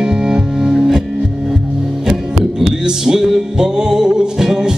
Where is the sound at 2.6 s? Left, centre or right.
Centre.